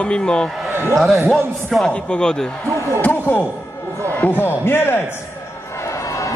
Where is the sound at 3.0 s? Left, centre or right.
Left.